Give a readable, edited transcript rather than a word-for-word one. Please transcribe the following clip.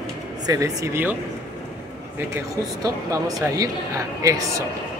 Se decidió de que justo vamos a ir a eso.